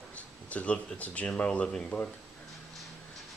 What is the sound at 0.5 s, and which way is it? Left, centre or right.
Speech, centre.